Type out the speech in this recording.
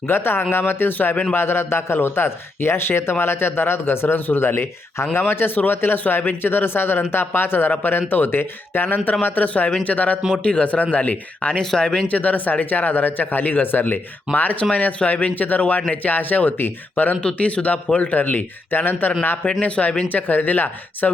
गत हंगामातील सोयाबीन बाजारात दाखल होताच या शेतमालाच्या दरात घसरण सुरू झाली. हंगामाच्या सुरुवातीला सोयाबीनचे दर साधारणतः 5,000पर्यंत होते. त्यानंतर मात्र सोयाबीनच्या दरात मोठी घसरण झाली आणि सोयाबीनचे दर 4,500च्या खाली घसरले. मार्च महिन्यात सोयाबीनचे दर वाढण्याची आशा होती, परंतु ती सुद्धा फोल ठरली. त्यानंतर नाफेडने सोयाबीनच्या खरेदीला